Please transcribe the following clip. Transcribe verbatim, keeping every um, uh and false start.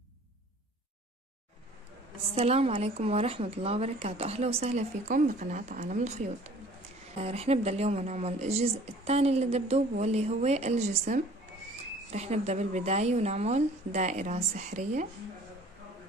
السلام عليكم ورحمة الله وبركاته، أهلا وسهلا فيكم بقناة عالم الخيوط. رح نبدأ اليوم ونعمل الجزء الثاني للدبدوب واللي هو الجسم. رح نبدأ بالبداية ونعمل دائرة سحرية.